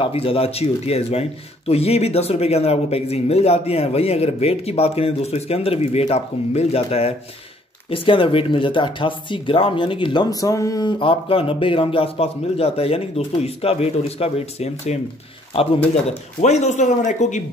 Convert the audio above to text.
काफ़ी ज़्यादा अच्छी होती है अजवाइन। तो ये भी 10 रुपये के अंदर आपको पैकेजिंग मिल जाती है। वहीं अगर वेट की बात करें दोस्तों, इसके अंदर भी वेट आपको मिल जाता है। इसके अंदर वेट मिल जाता है 88 ग्राम, यानी कि लमसम आपका 90 ग्राम के आसपास मिल जाता है। यानी कि दोस्तों इसका वेट और इसका wait same same आपको मिल जाता है। वहीं दोस्तों अगर मोनाको की